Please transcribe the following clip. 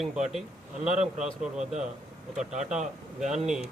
Party Annaram cross road వద్ద ఒక టాటా వ్యాన్ని